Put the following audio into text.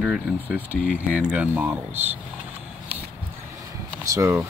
150 handgun models. So